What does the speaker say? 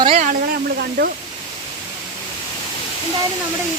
കുറേ ആളുകളെ നമ്മൾ കണ്ടു. എന്തായാലും നമ്മുടെ ഈ